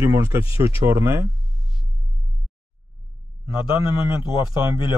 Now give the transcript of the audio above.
Можно сказать, все черное. На данный момент у автомобиля